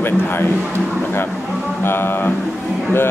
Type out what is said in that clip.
เป็นไทยนะครับ เริ่ม